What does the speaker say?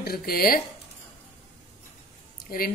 இருக்கு.